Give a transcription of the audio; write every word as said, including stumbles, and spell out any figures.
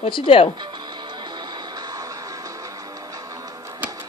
What you do?